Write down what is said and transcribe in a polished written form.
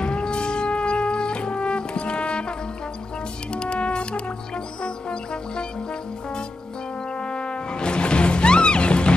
(no speech)